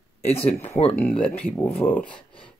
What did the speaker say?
It's important that people vote.